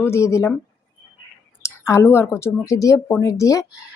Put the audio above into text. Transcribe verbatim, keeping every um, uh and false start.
দিয়ে দিলাম। আলু আর কচুরমুখী দিয়ে পনির দিয়ে।